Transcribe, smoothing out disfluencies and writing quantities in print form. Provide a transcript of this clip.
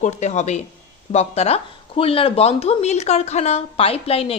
করতে হবে। বক্তারা খুলনার বন্ধ মিল কারখানা, পাইপলাইনে।